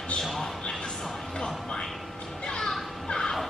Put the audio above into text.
ชอบและสอนกล่องใหม่